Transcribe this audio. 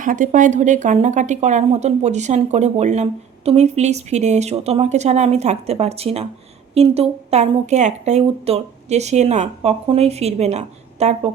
হাতে পায়ে ধরে কান্নাকাটি করার মতন পজিশান করে বললাম, তুমি প্লিজ ফিরে এসো, তোমাকে ছাড়া আমি থাকতে পারছি না। কিন্তু তার মুখে একটাই উত্তর যে সে না কখনোই ফিরবে না। তার।